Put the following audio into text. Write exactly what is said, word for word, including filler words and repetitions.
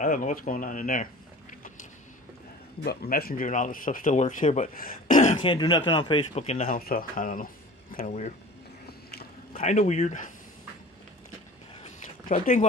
I don't know what's going on in there. But Messenger and all this stuff still works here, but can't do nothing on Facebook in the house, so I don't know. Kind of weird. Kind of weird. So I think.